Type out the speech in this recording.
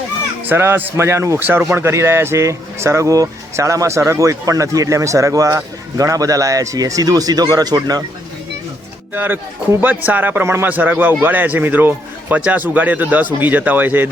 સરસ મજાનું વૃક્ષારોપણ કરી રહ્યા છે. સરગવો, શાળામાં સરગવો એક પણ નથી, એટલે અમે સરગવા ઘણા બધા લાયા છીએ. સીધું સીધો કરો છોડને. ખૂબ જ સારા પ્રમાણમાં સરગવા ઉગાડ્યા છે મિત્રો. 50 ઉગાડ્યા તો 10 ઉગી જતા હોય છે.